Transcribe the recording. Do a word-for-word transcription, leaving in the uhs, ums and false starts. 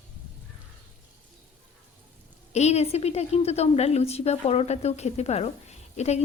এই রেসিপিটা কিন্তু তোমরা লুচি বা পরোটাতেও খেতে পারো। এটা।